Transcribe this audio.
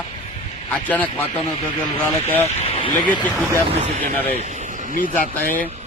अचानक वातावरण बदल झाला का लगेच एक उद्या मेसेज येणार आहे, मी जात आहे.